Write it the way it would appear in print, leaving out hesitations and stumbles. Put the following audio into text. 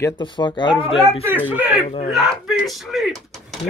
Get the fuck out of there before you fall down. Let me sleep!